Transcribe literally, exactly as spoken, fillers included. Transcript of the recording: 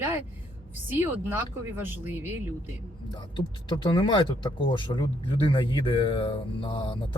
Всі однакові важливі люди. Да. Тобто, тобто немає тут такого, що люд- людина їде на, на.